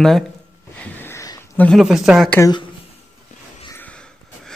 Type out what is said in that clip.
Ne? Nel Versace.